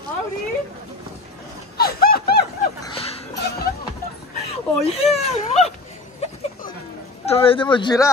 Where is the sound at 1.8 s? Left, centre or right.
Left.